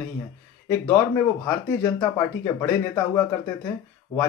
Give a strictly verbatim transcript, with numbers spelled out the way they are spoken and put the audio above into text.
नहीं है। एक दौर में वो भारतीय जनता पार्टी के बड़े नेता हुआ करते थे।